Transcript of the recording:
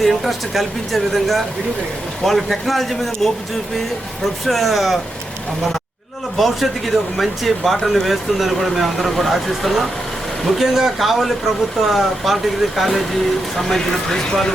Interest కల్పించే విధంగా వాళ్ళ టెక్నాలజీ మీద మోపు చూపి మన పిల్లల భవిష్యత్తుకి ఇది ఒక మంచి బాటను వేస్తుందని కూడా మేము అందరం కూడా ఆశిస్తున్నాం. ముఖ్యంగా కావలి ప్రభుత్వ పాలిటెక్నిక్ కాలేజీ సంబంధించిన ప్రిన్సిపాల్.